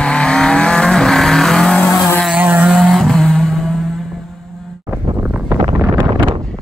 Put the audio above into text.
(no speech)